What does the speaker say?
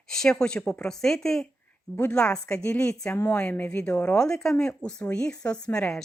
Ще хочу попросити, будь ласка, діліться моїми відеороликами у своїх соцмережах.